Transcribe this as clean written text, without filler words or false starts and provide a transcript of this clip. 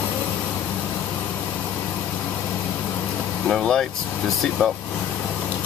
No lights, just seatbelt.